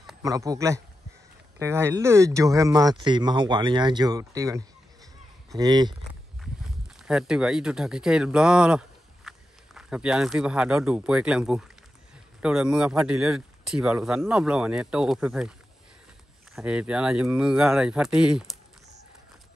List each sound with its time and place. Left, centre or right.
0.0 s a man's voice: centre
7.1 s a man's voice: centre
16.5 s a man's voice: centre